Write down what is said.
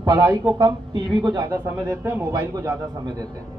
पढ़ाई को कम, टीवी को ज़्यादा समय देते हैं, मोबाइल को ज़्यादा समय देते हैं।